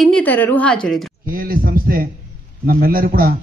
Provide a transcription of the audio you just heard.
ಇನ್ನಿತರರು ಹಾಜರಿದ್ದರು. ಕೆಎಲ್ಇ ಸಂಸ್ಥೆ ನಮ್ಮೆಲ್ಲರೂ ಕೂಡ.